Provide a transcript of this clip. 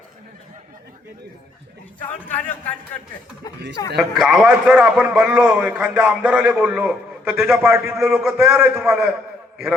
गावात जर आपण बोललो, एखाद्या आमदाराला बोललो, तर त्याच्या पार्टीतले लोक तयार आहे तुम्हाला. घेरा.